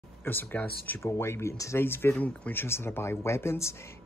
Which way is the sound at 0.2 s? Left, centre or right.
Centre.